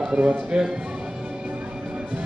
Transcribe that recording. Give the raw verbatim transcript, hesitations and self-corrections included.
Hrvatske.